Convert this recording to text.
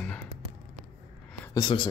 This looks like